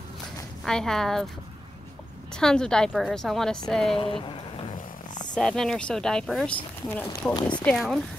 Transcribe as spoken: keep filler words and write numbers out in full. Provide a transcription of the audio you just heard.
I have tons of diapers. I wanna say seven or so diapers. I'm gonna pull this down.